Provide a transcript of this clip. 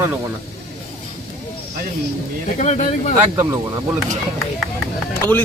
নেবো না, একদম নেবো না, বলে দিলাম। বলি।